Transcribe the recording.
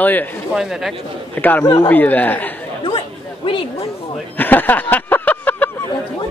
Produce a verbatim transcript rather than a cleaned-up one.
Elliot, Find that extra. I got a movie of that. No, wait, we need one more. That's one.